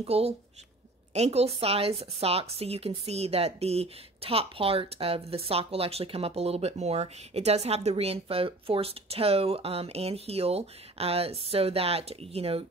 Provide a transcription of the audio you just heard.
Ankle size socks, so you can see that the top part of the sock will actually come up a little bit more. It does have the reinforced toe and heel, so that, you know,